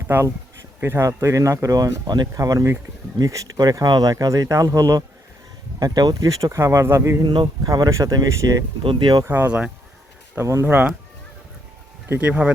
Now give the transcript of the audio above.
তাল পিঠা তৈরি না করে অনেক খাবার মিক্সড করে খাওয়া যায়। কাজেই তাল হলো একটা উৎকৃষ্ট খাবার যা বিভিন্ন খাবারের সাথে মিশিয়ে দুধ দিয়েও খাওয়া যায়। তা বন্ধুরা, কীভাবে